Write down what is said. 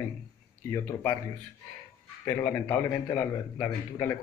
Y otros barrios. Pero lamentablemente la aventura le